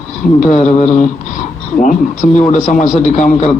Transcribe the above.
बरं बरं बरं. तुम्ही एवढं समाजासाठी काम करता.